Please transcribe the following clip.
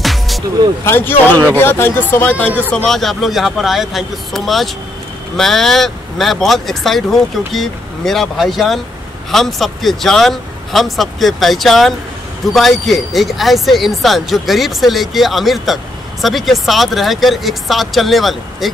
Thank you all media, thank you so much, thank you so much. आप लोग यहाँ पर आए, thank you so much. मैं बहुत एक्साइट हूँ क्योंकि मेरा भाईजान, हम सबके जान, हम सबके पहचान, दुबई के एक ऐसे इंसान जो गरीब से लेके अमीर तक सभी के साथ रहकर एक साथ चलने वाले, एक।